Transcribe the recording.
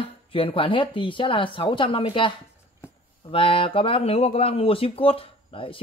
Chuyển khoản hết thì sẽ là 650k. Và các bác nếu mà các bác mua ship code đấy.